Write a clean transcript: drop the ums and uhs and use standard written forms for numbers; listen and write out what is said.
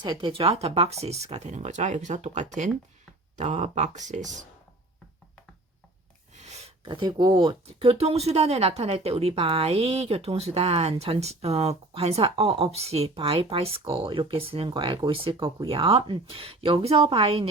되죠. The boxes가 되는 거죠. 여기서 똑같은 the boxes 가 되고 교통수단을 나타낼 때 우리 by 교통수단 관사 a 없이 by bicycle 이렇게 쓰는 거 알고 있을 거고요. 여기서 by는